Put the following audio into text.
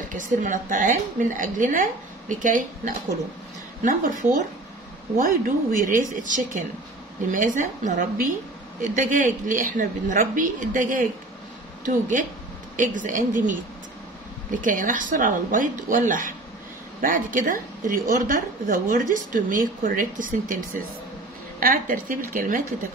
الكثير من الطعام من أجلنا لكي نأكله. Number 4، why do we raise a chicken؟ لماذا نربي الدجاج؟ ليه إحنا بنربي الدجاج؟ To get eggs and meat، لكي نحصل على البيض واللحم. بعد كده reorder the words to make correct sentences، أعد ترتيب الكلمات لتكون.